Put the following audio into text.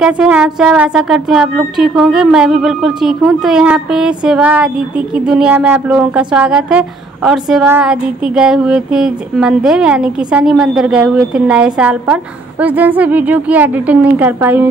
कैसे हैं आप सब? आशा करती हूँ आप लोग ठीक होंगे। मैं भी बिल्कुल ठीक हूँ। तो यहाँ पे शिवा अदिति की दुनिया में आप लोगों का स्वागत है। और शिवा अदिति गए हुए थे मंदिर, यानी कि शनि मंदिर गए हुए थे नए साल पर। उस दिन से वीडियो की एडिटिंग नहीं कर पाई हूँ।